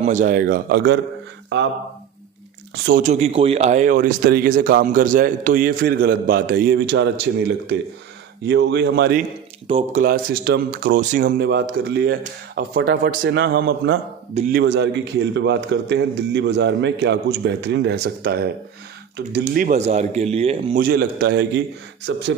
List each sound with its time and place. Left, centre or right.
0.0 s a man's voice: right
2.7 s speech: right
3.0 s a man's voice: right
9.7 s speech: right
10.0 s a man's voice: right
19.5 s speech: right
20.8 s a man's voice: right